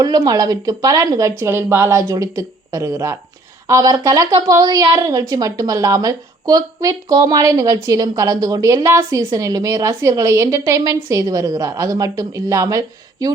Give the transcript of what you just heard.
சொல்லும் அளவிற்கு பல நிகழ்ச்சிகளில் பாலா ஜொலித்து வருகிறார். அவர் கலக்கப்போவது யார் நிகழ்ச்சி மட்டுமல்லாமல் குக் வித் கோமாளி நிகழ்ச்சியிலும் கலந்து கொண்டு எல்லா சீசனிலுமே ரசிகர்களை என்டர்டைன்மெண்ட் செய்து வருகிறார். அது மட்டும் இல்லாமல்.